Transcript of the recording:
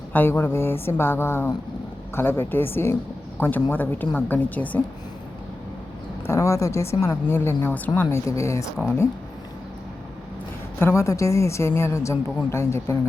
అవి కూడా వేసి బాగా కలబెట్టేసి కొంచెం మూత పెట్టి మగ్గనిచ్చేసి తర్వాత వచ్చేసి మనకు నీళ్ళు ఎన్ని అవసరమో అన్ని అయితే వేసుకోవాలి. తర్వాత వచ్చేసి సేమియాలు జంపుకుంటాయని చెప్పాను.